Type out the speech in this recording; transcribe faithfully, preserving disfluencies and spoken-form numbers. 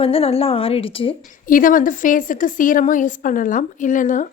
வந்து நல்லா ஆறிடுச்சு. இதை வந்து ஃபேஸுக்கு சீரமாக யூஸ் பண்ணலாம், இல்லைன்னா.